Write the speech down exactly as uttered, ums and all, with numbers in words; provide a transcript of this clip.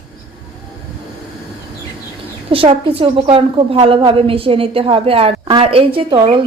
তো সব কিছু উপকরণ খুব ভালোভাবে মিশিয়ে নিতে হবে। আর আর এই যে তরল।